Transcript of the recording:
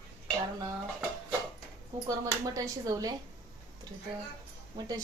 कारण कुकरमध्ये मटण शिजवले, तर इथं मटण.